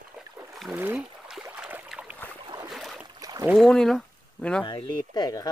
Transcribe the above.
นี่ โอ้ นี่เหรอ นี่เหรอ สายลีดแต่กะครับ